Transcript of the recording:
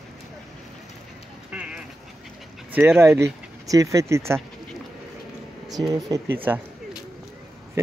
Ce e Riley? Ce e fetița? Ce e fetița?